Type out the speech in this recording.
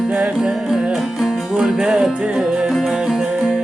Ellerde, gurbet ellerde.